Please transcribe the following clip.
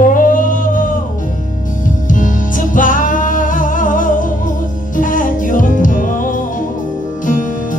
Oh, to bow at your throne.